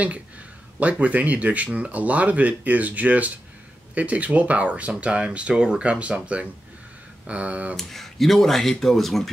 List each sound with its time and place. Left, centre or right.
0.7 s speech: right
7.7 s speech: centre